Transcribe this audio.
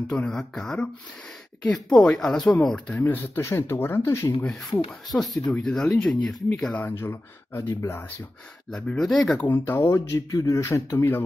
Antonio Vaccaro, che poi alla sua morte nel 1745 fu sostituito dall'ingegnere Michelangelo Di Blasio. La biblioteca conta oggi più di 200.000